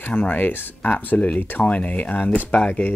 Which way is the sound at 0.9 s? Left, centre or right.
Left.